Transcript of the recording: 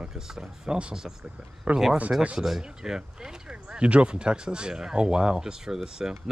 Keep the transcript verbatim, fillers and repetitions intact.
Stuff. Awesome. Stuff like that. Came There's a lot of sales Texas. Today. Yeah. You drove from Texas? Yeah. Oh, wow. Just for the sale.